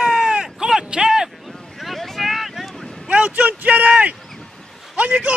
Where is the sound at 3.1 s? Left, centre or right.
Right.